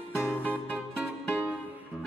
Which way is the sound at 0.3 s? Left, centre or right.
Left.